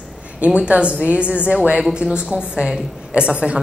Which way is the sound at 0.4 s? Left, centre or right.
Right.